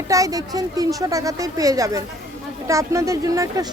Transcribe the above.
এটাই দেখছেন 300 টাকাতেই পেয়ে যাবেন। এটা আপনাদের জন্য একটা।